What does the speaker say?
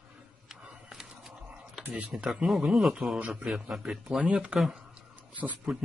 Здесь не так много, но зато уже приятно, опять планетка со спутником.